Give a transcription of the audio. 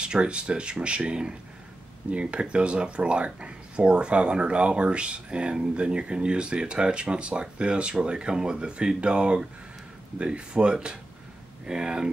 Straight stitch machine. You can pick those up for like $400 or $500, and then you can use the attachments like this, where they come with the feed dog, the foot, and